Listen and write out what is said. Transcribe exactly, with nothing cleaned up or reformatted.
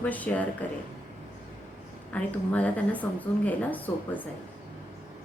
Share करेल आणि तुम्हाला त्यांना समजून घ्यायला सोपं जाईल.